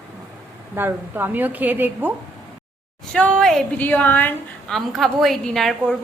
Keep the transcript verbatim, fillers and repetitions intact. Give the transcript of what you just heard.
দারুণ। তো আমিও খেয়ে দেখবো। সো এভরিওয়ান, আম খাবো, এই ডিনার করবো।